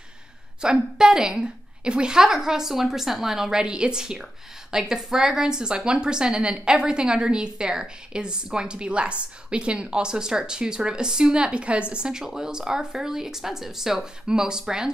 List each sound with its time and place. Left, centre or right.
0.6 s speech: centre